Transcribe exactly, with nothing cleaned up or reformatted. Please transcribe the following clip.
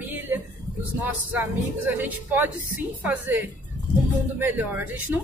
Para os nossos amigos. A gente pode sim fazer um mundo melhor. A gente não